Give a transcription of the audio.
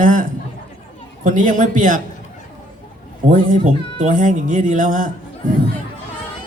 นะฮะ คนนี้ยังไม่เปียก โอ้ยให้ผมตัวแห้งอย่างนี้ดีแล้วฮะ